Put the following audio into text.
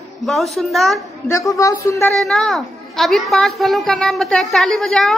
बहुत सुंदर, देखो बहुत सुंदर है ना। अभी 5 फलों का नाम बताया, ताली बजाओ।